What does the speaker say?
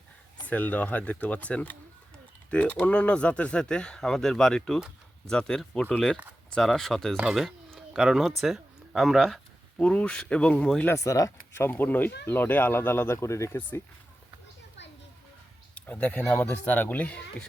Sell দেওয়া হয়, দেখতে পাচ্ছেন। তো অন্যান্য জাতের চাইতে আমাদের বাড়ি টু জাতের পটলের চারা সতেজ হবে, কারণ হচ্ছে আমরা পুরুষ এবং মহিলা চারা সম্পূর্ণই লডে আলাদা আলাদা করে রেখেছি। দেখেন আমাদের চারাগুলি কি।